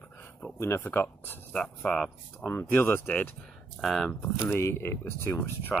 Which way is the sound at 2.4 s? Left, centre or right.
Left.